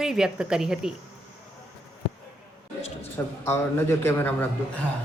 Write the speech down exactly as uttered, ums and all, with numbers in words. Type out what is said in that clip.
વ્યક્ત કરી હતી. સાહેબ, આ નજર કેમેરામાં રાખજો. હા.